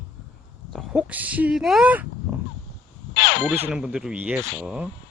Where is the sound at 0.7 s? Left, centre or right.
Centre.